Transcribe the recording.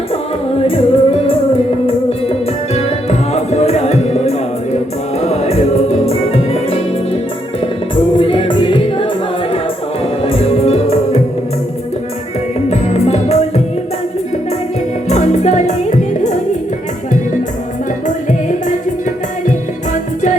করো। আভরণ নর কর, ফুলে ধরা পর। মামা বলে বাজুক তারে অন্তরেতে ধরি, একবার মামা বলে বাজুক তারে অন্তরে।